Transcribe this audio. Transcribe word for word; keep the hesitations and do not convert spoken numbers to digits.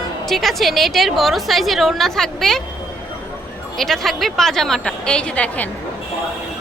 ঠিক আছে? নেটের বড় সাইজের ওড়না থাকবে। এটা থাকবে পাজামাটা। এই যে দেখেন।